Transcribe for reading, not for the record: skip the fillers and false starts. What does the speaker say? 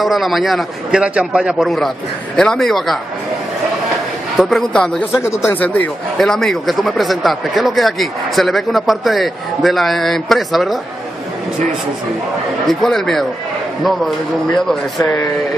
Hora de la mañana queda champaña por un rato. El amigo acá. Estoy preguntando, yo sé que tú estás encendido. El amigo que tú me presentaste, ¿qué es lo que hay aquí? Se le ve que una parte de la empresa, ¿verdad? Sí. ¿Y cuál es el miedo? No, no hay ningún miedo. Ese